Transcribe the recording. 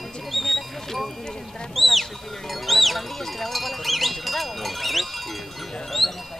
Sí que tenía que hacer los ejercicios y entrar por las barandillas, que daba igual las órdenes que daba.